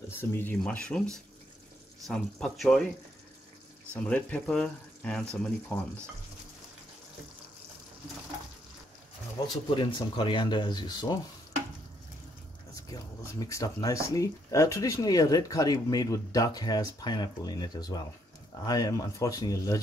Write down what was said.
Shimeji mushrooms, some pak choy, some red pepper, and some mini corns. I've also put in some coriander, as you saw. Let's get all this mixed up nicely. Traditionally, a red curry made with duck has pineapple in it as well. I am unfortunately allergic.